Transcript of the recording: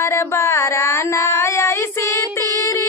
बाराना ऐसी।